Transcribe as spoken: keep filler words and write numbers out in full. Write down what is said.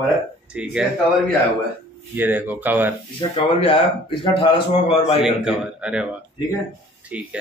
है। ठीक है, कवर भी आया हुआ है, ये देखो कवर, इसका कवर भी आया, इसका अठारह सौ का कवर बाय करते हैं। कवर, अरे वाह, ठीक है ठीक है।